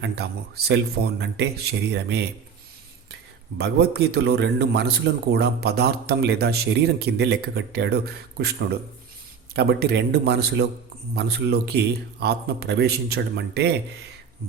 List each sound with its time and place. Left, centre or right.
0.0 s a man's voice: right
3.6 s a man's voice: right